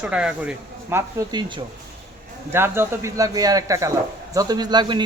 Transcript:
টাকা করে, মাত্র 300। যার যত পিস লাগবে, আর একটা কালার, যত পিস লাগবে।